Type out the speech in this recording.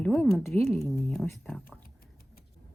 Малюємо дві лінії, ось так.